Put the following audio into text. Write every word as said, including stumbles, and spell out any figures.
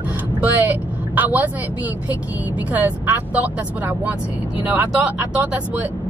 But I wasn't being picky because I thought that's what I wanted. You know, I thought I thought that's what